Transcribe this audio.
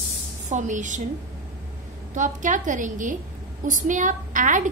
formation, तो आप क्या करेंगे, उसमें आप ऐड